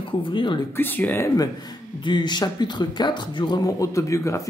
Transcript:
Découvrir le QCM du chapitre 4 du roman autobiographique.